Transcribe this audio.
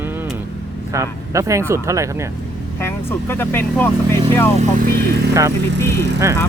มครับ แล้วแพงสุดเท่าไหร่ครับเนี่ย แพงสุดก็จะเป็นพวก Special Coffee ครับ Facility อ่า ครับ.